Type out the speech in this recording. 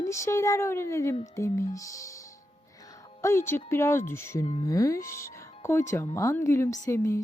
Şeyler öğrenelim demiş. Ayıcık biraz düşünmüş, kocaman gülümsemiş.